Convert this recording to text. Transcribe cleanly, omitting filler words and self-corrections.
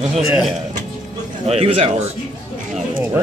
Yeah. Oh, He was at work.